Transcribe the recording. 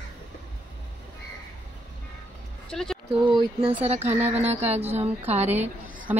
चलो चलो। तो इतना सारा खाना बना कर आज हम खा रहे हैं। हमें।